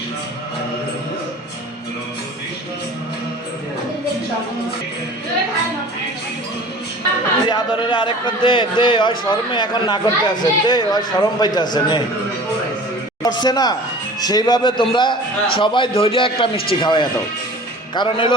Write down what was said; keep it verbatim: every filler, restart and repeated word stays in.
আদরের আরেকটা দে দে, ওই শরমে এখন না করতে আছে, দে, ওই শরম পাইতে আছে, নে। করছে না সেইভাবে তোমরা সবাই ধৈর্য একটা মিষ্টি খাওয়াইয়া দাও, কারণ হলো।